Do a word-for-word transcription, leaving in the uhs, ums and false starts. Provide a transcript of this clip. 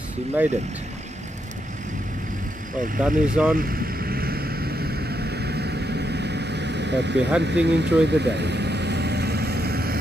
He made it. Well done, is on. Happy hunting, enjoy the day.